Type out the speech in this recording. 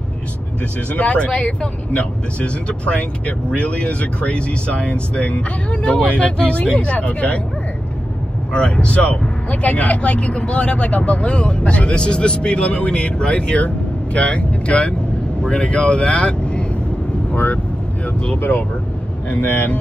This isn't a prank. That's why you're filming. No, this isn't a prank. It really is a crazy science thing. I don't know if I believe that's gonna work. All right, so I get like you can blow it up like a balloon. But... So this is the speed limit we need right here. Okay, good. We're gonna go that or a little bit over, and then.